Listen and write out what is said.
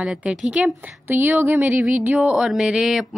लेते हैं, ठीक है। तो ये हो गई मेरी वीडियो और मेरे।